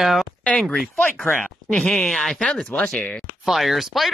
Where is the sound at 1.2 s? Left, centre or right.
Centre.